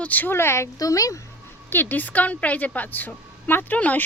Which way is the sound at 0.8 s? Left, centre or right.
Left.